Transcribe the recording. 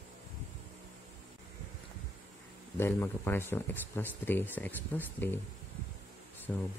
Dahil magkapares yung x plus 3 sa x plus 3, so